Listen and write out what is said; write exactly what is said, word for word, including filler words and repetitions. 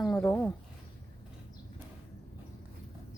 으로.